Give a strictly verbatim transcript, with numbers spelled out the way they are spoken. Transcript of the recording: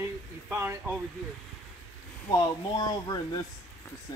You found it over here. Well, more over in this vicinity.